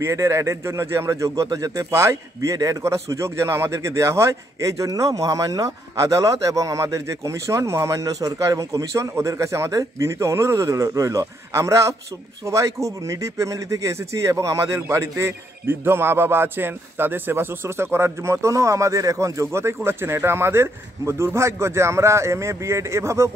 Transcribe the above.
বিএডের অ্যাডের জন্য যে আমরা যোগ্যতা যেতে পাই, B Ed add করার সুযোগ যেন আমাদেরকে দেওয়া হয়, এই জন্য মহামান্য আদালত এবং আমাদের যে কমিশন, মহামান্য সরকার এবং কমিশন, ওদের কাছে আমাদের বিনীত অনুরোধ রইল। আমরা সবাই খুব নিডি ফ্যামিলি থেকে এসেছি এবং আমাদের বাড়িতে বৃদ্ধ মা বাবা আছেন, তাদের সেবা শুশ্রূষা করার মতনও আমাদের এখন যোগ্যতাই কুলাচ্ছে না। এটা আমাদের দুর্ভাগ্য যে আমরা MA B Ed এভাবেও।